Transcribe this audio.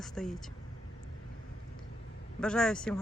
Стоїть. Бажаю всім.